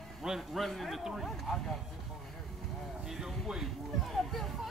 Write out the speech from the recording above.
Running in the three. I got a bit more than everything. Ain't no way, boy.